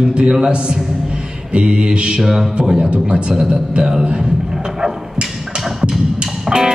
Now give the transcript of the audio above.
Tél lesz, és fogadjátok nagy szeretettel.